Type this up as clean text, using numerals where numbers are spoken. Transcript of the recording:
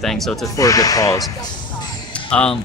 thing, so it's for a good cause.